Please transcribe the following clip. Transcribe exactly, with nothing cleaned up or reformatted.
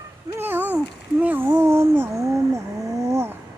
Meow, meow, meow, meow.